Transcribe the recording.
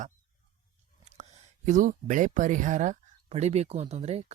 ಇದು ಬೆಳೆ ಪರಿಹಾರ ಪಡಿಬೇಕು ಅಂತಂದರೆ.